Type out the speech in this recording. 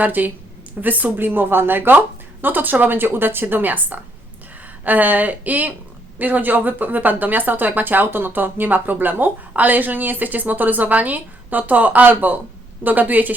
Bardziej wysublimowanego, no to trzeba będzie udać się do miasta. I jeżeli chodzi o wypad do miasta, no to jak macie auto, no to nie ma problemu, ale jeżeli nie jesteście zmotoryzowani, no to albo dogadujecie